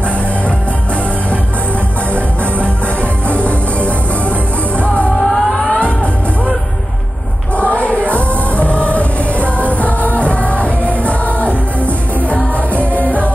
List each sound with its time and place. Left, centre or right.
3.0 s music: left
5.2 s music: centre
7.5 s music: left
11.4 s music: right